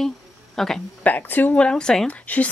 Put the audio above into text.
Okay, back to what I was saying. She